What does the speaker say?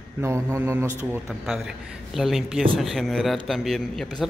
No estuvo tan padre. La limpieza en general también, y a pesar